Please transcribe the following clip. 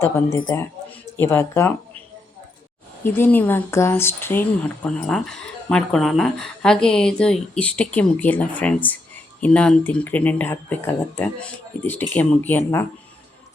ಬಂದಿದೆ. ಇವಾಗ ಇದನ್ನಿವಾಗ ಸ್ಟ್ರೈನ್ ಮಾಡ್ಕೊಳೋಣ. ಹಾಗೆ ಇದು ಇಷ್ಟಕ್ಕೆ ಮುಗಿಯಲ್ಲ ಫ್ರೆಂಡ್ಸ್, ಇನ್ನೂ ಒಂದು ಇಂಗ್ರೀಡಿಯೆಂಟ್ ಹಾಕಬೇಕಾಗತ್ತೆ. ಇದಿಷ್ಟಕ್ಕೆ ಮುಗಿಯಲ್ಲ.